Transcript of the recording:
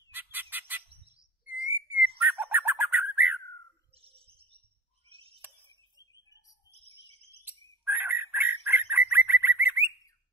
(no speech)